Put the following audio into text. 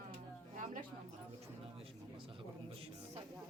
రామలక్ష్మణ. లక్ష్మణనామేశ మమ సహ కుటుంబస్య.